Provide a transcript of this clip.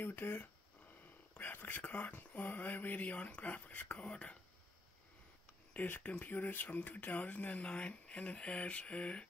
Computer graphics card or a Radeon graphics card. This computer is from 2009 and it has a